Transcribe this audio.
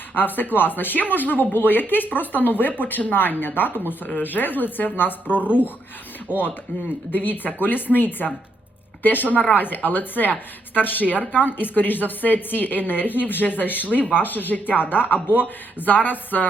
Все класно. Ще, можливо, було якесь просто нове починання, да? Тому жезли — це в нас про рух. От, дивіться, колісниця. Те, що наразі, але це старший аркан, і, скоріш за все, ці енергії вже зайшли в ваше життя, да? Або зараз.